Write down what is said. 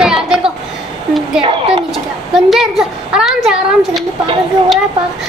यार तेरे को गया तो नीचे गया गंजे, आराम से आराम से गंजे, पागल क्यों हो रहा है पागल।